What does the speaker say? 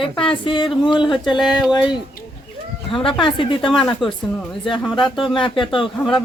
এই ফাঁসির মূল হচ্ছে ওই আমরা ফাঁসি দিতে মানা করছি যে আমরা তো ম্যাপে তো আমরা।